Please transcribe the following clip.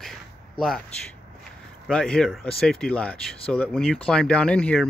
Latch right here, a safety latch, so that when you climb down in here,